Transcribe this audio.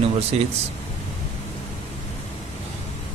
Number 6.